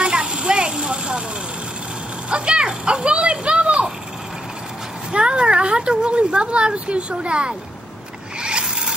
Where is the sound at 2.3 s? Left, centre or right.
Right.